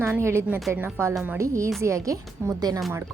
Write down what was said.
ನಾನು ಹೇಳಿದ ಮೆಥಡ್ನ ಫಾಲೋ ಮಾಡಿ ಈಸಿಯಾಗಿ ಮುದ್ದೆನ ಮಾಡ್ಕೊಳ್ಳಿ.